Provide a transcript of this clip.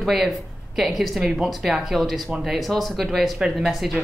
Way of getting kids to maybe want to be archaeologists one day. It's also a good way of spreading the message of